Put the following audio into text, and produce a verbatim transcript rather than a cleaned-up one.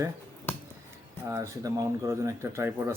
আর সেটা মাউন্ট করার জন্য একটা ট্রাইপড।